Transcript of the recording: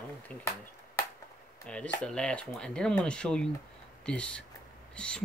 I don't think it is. Alright, this is the last one, and then I'm gonna show you this.